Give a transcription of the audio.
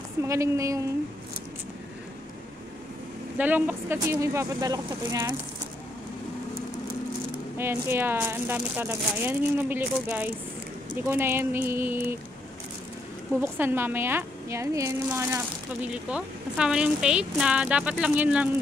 Magaling na yung dalawang box kasi yung ipapadala ko sa Pinas. Ayan, kaya ang dami talaga. Ayan yung nabili ko, guys. Hindi ko na yan bubuksan mamaya. Yan yung mga napabili ko. Kasama na yung tape na dapat lang yun lang.